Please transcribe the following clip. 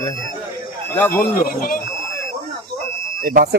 যা বললো। এই বাসে।